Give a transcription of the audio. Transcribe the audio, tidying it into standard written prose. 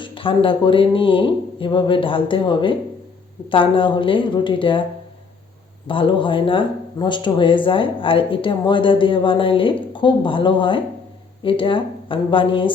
ঠান্ডা করে নিয়েই এভাবে ঢালতে হবে, তা না হলে রুটিটা ভালো হয় না, নষ্ট হয়ে যায়। আর এটা ময়দা দিয়ে বানাইলে খুব ভালো হয়। এটা আমি বানিয়েছি।